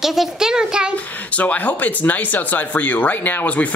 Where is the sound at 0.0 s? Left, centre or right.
Centre.